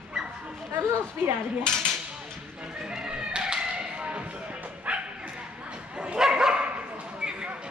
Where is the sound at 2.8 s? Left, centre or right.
Right.